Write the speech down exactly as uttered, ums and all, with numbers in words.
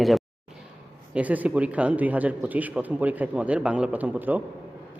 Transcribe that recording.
যাব। এসএসসি পরীক্ষা দুই হাজার পঁচিশ প্রথম পরীক্ষায় তোমাদের বাংলা প্রথম পত্র।